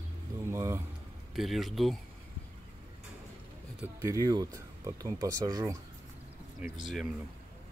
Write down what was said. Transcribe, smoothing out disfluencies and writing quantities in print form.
Думаю, пережду этот период, потом посажу их в землю.